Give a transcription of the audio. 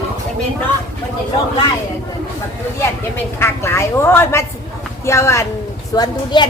จะเป็นเนาะมันได้ลงไล่บักทุเรียนจะเป็นคักหลายโอ้ยมาเที่ยวอันสวนทุเรียน。